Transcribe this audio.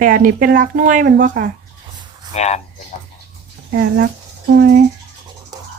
8นี่เป็นหลักหน่วยแมันบ่ค่ะ แม่นเป็นหลัก 8หลักหน่วย